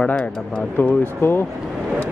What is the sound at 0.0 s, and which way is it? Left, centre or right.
Speech, centre.